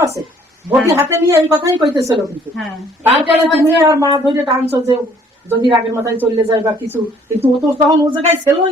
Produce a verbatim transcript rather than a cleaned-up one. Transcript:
আছে, বটি হাতে নিয়ে এই কথাই কইতেছিল কিন্তু। হ্যাঁ। তারপরে তুমি আর মা ধরে টানছো যে যদি রাগের মাথায় চলে যায় বা কিছু, কিন্তু ও তো তখন ও জায়গায় ছিল।